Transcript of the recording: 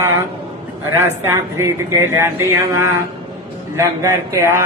رستاں خرید کے لیاندیاں وا، لنگر تیار۔